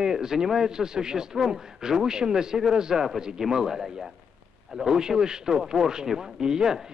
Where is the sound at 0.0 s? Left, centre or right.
Centre.